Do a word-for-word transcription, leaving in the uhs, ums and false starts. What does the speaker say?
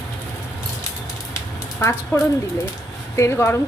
পাঁচ ফোড়ন দিলে তেল গরম।